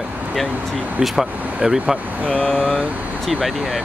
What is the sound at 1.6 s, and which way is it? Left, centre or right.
Speech, centre.